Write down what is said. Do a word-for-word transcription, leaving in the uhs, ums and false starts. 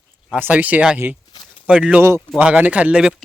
असा विषय आहे. पडलो, वाघाने खाल्लं. बिबट्या.